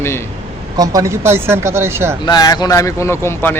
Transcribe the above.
Company কি পাইছেন কাতার এসে? না, এখন আমি কোনো কোম্পানি।